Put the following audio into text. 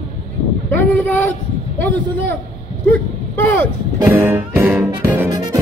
Quick march!